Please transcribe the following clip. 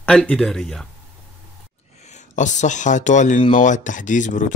الإدارية. الصحة تعلن موعد تحديث.